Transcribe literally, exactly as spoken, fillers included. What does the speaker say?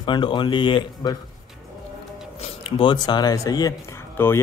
Fund only ये बस बहुत सारा है, सही है। तो ये।